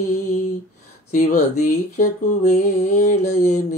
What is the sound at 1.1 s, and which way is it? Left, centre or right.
Speech, left.